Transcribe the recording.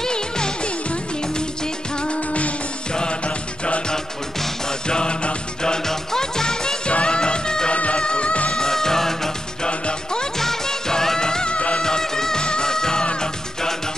मैं दीवाने मुझे था। जाना जाना कुर्बाना जाना जाना। ओ जाने जाना जाना कुर्बाना जाना जाना। ओ जाने जाना जाना कुर्बाना जाना जाना।